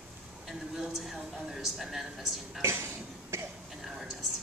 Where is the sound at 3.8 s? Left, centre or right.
Centre.